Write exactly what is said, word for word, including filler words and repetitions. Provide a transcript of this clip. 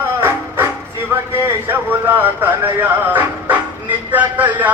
శివకేశవుల తనయ నిత్య కళ్యాణ.